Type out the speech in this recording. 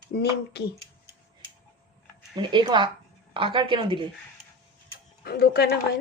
নিমকি। মানে এরকম আকার কেন দিলে? দোকানে হয়।